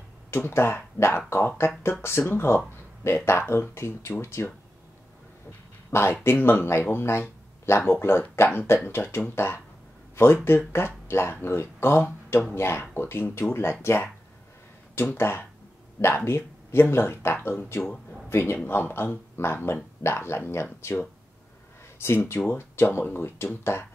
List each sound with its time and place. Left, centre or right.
0.3 s speech: left
5.9 s speech: left